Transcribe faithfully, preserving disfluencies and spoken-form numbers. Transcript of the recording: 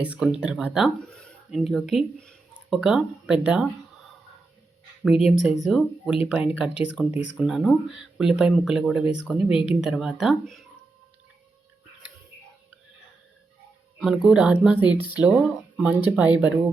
వేసుకున్న తర్వాత ఇందులోకి ఒక పెద్ద మీడియం సైజు ఉల్లిపాయని కట్ చేసుకొని తీసుకున్నాను. ఉల్లిపాయ ముక్కలు కూడా వేసుకొని వేగిన తర్వాత మనకు రాజ్మా సీడ్స్లో మంచి ఫైబరు.